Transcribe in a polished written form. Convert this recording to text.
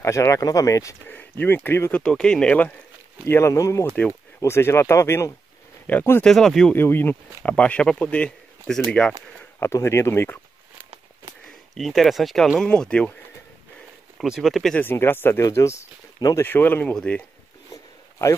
A jararaca novamente. E o incrível é que eu toquei nela e ela não me mordeu. Ou seja, ela tava vendo. Com certeza ela viu eu indo abaixar para poder desligar a torneirinha do micro. E interessante que ela não me mordeu. Inclusive eu até pensei assim, graças a Deus, Deus não deixou ela me morder. Aí eu